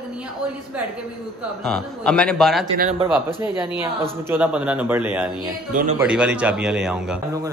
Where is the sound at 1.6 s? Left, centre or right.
Centre.